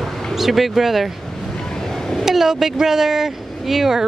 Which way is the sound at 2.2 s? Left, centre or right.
Centre.